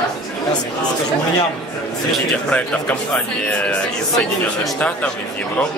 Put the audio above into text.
Я скажу, у меня Среди этих проектов компании из Соединенных Штатов, из Европы.